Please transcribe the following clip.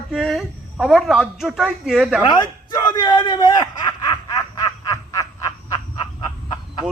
আমার রাজ্যটাই দিয়ে দেব। রাজ্য দিয়ে দেবে।